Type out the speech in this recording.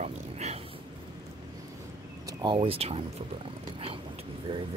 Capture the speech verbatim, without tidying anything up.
Bromine. It's always time for bromine. I want to be very, very